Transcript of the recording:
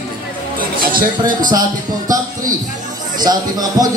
At syempre, sa ating pong top 3 sa ating mga podium.